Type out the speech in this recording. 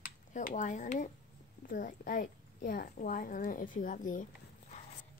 Hit Y on it. Y on it if you have the.